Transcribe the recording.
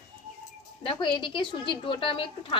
দেখো এদিকে সুজির ডোটা আমি একটু